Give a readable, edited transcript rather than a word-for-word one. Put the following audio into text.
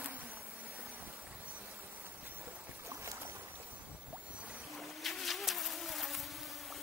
(no speech)